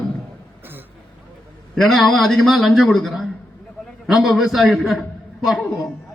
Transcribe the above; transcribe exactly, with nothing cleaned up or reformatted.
ஏன்னா அவன் அதிகமா லஞ்சம் கொடுக்கறான். நம்ம விவசாயிகள் பாவம்.